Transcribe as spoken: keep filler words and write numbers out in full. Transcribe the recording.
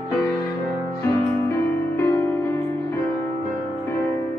(no speech)